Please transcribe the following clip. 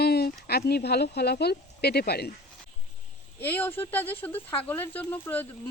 আপনি ভালো ফলাফল পেতে পারেন। এই ওষুধটা যে শুধু ছাগলের জন্য।